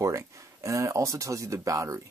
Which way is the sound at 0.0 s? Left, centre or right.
Right.